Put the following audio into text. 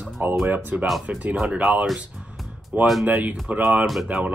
All the way up to about $1,500. One that you can put on, but that one